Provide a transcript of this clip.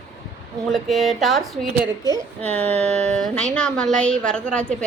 உங்களுக்கு டார்ச் வீடு இருக்குது. நைனாமலை வரதராஜ.